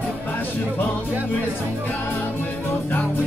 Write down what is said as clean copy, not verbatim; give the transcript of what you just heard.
If I should hungry, some God will no doubt.